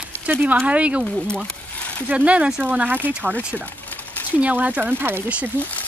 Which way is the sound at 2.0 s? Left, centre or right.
Right.